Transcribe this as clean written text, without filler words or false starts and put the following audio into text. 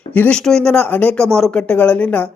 ಇದಿಷ್ಟು ಇಂದಿನ ಅನೇಕ ಮಾರುಕಟ್ಟೆಗಳಲ್ಲಿನ.